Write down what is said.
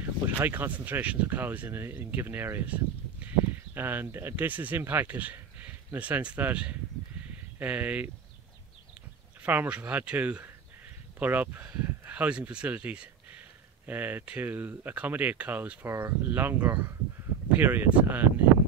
With high concentrations of cows in given areas. And this has impacted in the sense that farmers have had to put up housing facilities to accommodate cows for longer periods, and in